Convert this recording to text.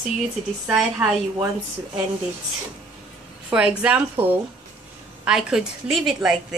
To you to decide how you want to end it. For example, I could leave it like